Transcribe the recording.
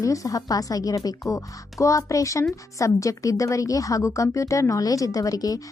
ಸಹ ಪಾಸ್ ಆಗಿರಬೇಕು. Cooperation subject ಇದ್ದವರಿಗೆ ಹಾಗೂ ಕಂಪ್ಯೂಟರ್ ನಾಲೆಜ್ ಇದ್ದವರಿಗೆ.